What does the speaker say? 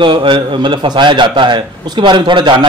मतलब फंसाया जाता है, उसके बारे में थोड़ा जानना।